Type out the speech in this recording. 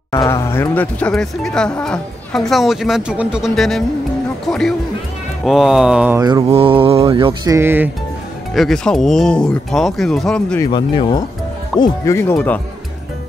아, 여러분들 도착을 했습니다. 항상 오지만 두근두근대는 아쿠아리움. 와, 여러분 역시 여기 오, 방학해서 사람들이 많네요. 오, 여긴가 보다.